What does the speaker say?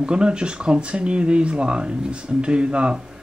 I'm going to just continue these lines and do that.